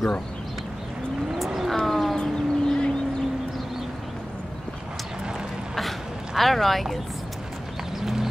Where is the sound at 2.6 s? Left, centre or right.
Centre.